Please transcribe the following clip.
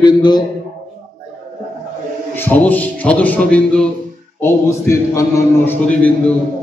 বৃন্দ, সদস্যবৃন্দ ও উপস্থিত অন্যান্য সুধীবৃন্দ।